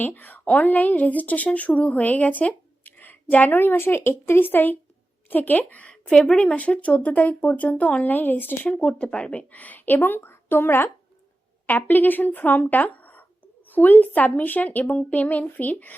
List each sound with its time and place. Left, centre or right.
0.1 s speech: left
5.9 s speech: centre; by 8.7 s left
8.7 s speech: centre